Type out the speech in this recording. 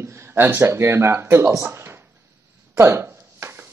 أنشأ جامع الأزهر. طيب.